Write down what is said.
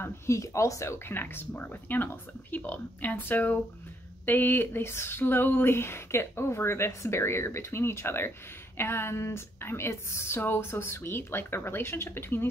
He also connects more with animals than people. And so they slowly get over this barrier between each other. And it's so, so sweet. Like, the relationship between these